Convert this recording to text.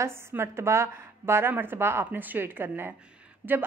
10 मरतबा 12 मरतबा आपने स्ट्रेट करना है। जब।